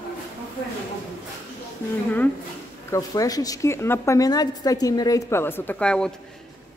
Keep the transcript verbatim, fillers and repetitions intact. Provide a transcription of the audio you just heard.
Угу. Кафешечки. Напоминает, кстати, Emirate Palace. Вот такая вот.